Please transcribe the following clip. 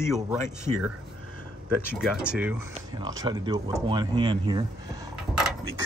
Deal right here that you got to, and I'll try to do it with one hand here.